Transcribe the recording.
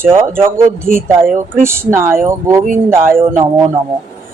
জগদ্ধিতায় কৃষ্ণায় গোবিন্দায় নমো নমঃ।